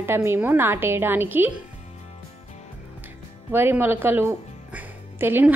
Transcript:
మేము నాటేయడానికి. వరి మొలకలు తెలియని.